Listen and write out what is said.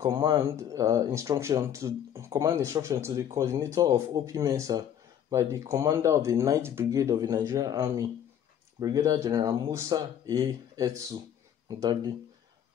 Command instruction to the coordinator of OP Mensa by the commander of the 9th Brigade of the Nigerian Army, Brigadier General Musa A. Etsu Ndagi.